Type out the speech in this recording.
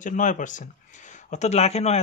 9%, অর্থাৎ লাখে 9।